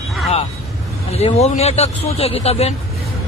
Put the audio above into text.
હા, અને જે વહુની અટક શું છે ગીતાબેન?